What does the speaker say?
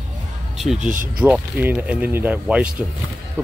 to just drop in, and then you don't waste them.